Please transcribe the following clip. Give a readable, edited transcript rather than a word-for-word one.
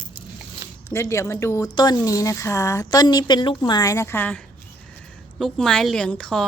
เดี๋ยวมาดูต้นนี้นะคะ ต้นนี้เป็นลูกไม้นะคะ ลูกไม้เหลืองทอง